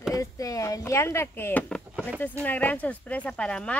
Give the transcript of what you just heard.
Liandra, que esta es una gran sorpresa para